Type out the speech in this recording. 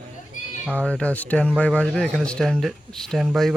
আর এটা stand by বাজবে, এখানে স্ট্যান্ড বাই।